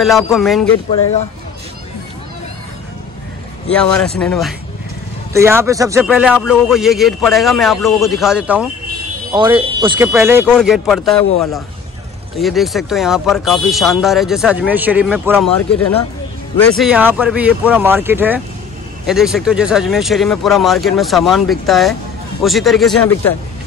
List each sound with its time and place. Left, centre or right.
0.0 s speech: centre
3.7 s speech: centre
9.3 s speech: centre
12.4 s speech: centre